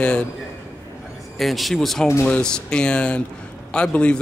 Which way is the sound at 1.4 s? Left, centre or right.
Centre.